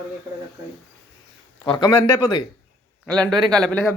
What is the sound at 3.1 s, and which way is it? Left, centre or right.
Speech, centre.